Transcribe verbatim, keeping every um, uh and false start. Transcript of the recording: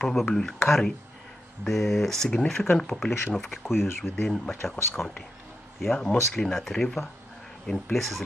Probably will carry the significant population of Kikuyus within Machakos County. Yeah, mostly in Athi River, in places.